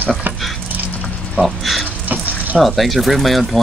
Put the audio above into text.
Oh, thanks for proving my own point.